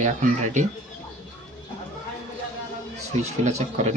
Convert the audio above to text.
এখন ready. সুইচগুলো check করে।